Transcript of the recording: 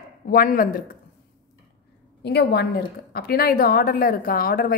1 வந்திருக்கு, இங்கே 1 இருக்குது. அப்படின்னா இது ஆர்டரில் இருக்கா? ஆர்டர்.